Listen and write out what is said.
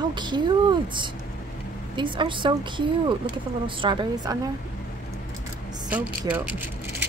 How cute. These are so cute. Look at the little strawberries on there. So cute.